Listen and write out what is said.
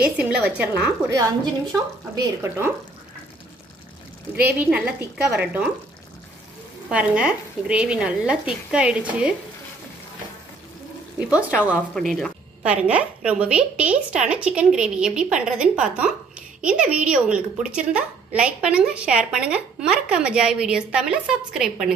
சிம்மில் வச்சிடலாம். ஒரு 5 நிமிஷம் அப்படியே இருக்கட்டும். கிரேவி நல்லா திக்காக வரட்டும். பாருங்கள், கிரேவி நல்லா திக்காயிடுச்சு. இப்போ ஸ்டவ் ஆஃப் பண்ணிடலாம். பாருங்கள், ரொம்பவே டேஸ்டான சிக்கன் கிரேவி எப்படி பண்ணுறதுன்னு பார்த்தோம். இந்த வீடியோ உங்களுக்கு பிடிச்சிருந்தா லைக் பண்ணுங்கள், ஷேர் பண்ணுங்கள், மறக்காம ஜாய் வீடியோஸ் தமிழை சப்ஸ்கிரைப் பண்ணுங்கள்.